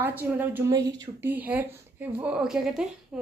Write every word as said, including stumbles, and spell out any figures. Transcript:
आज मतलब जुम्मे की छुट्टी है, वो क्या कहते हैं।